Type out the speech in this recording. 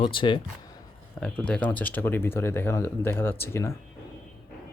হচ্ছে একটু দেখানোর চেষ্টা করি, ভিতরে দেখা যাচ্ছে কিনা।